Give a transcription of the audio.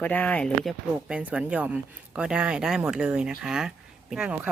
ก็ได้ หรือจะปลูกเป็นสวนหย่อมก็ได้ได้หมดเลยนะคะเป็นของเขา